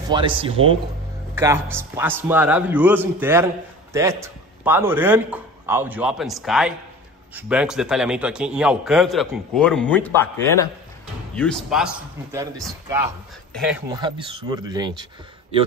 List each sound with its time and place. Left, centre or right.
0.1 s a man's voice: centre
13.5 s speech: centre
13.9 s a man's voice: centre